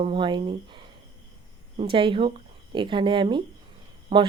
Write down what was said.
হয়নি। যাই হোক, এখানে আমি।